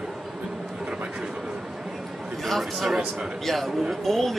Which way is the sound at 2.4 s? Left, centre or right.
Centre.